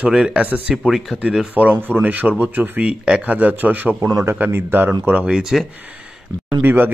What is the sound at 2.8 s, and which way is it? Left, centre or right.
Speech, right.